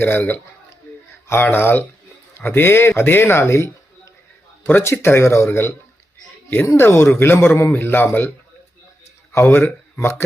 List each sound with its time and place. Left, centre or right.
0.0 s a man's voice: left
0.9 s a sound: left
1.3 s a man's voice: left
6.7 s a man's voice: left
9.3 s a man's voice: left